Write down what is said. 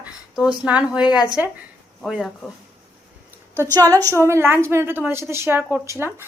তো স্নান হয়ে গেছে, ওই দেখো। তো চলো সোহমের লাঞ্চ মেনুটা তোমাদের সাথে শেয়ার করছিলাম।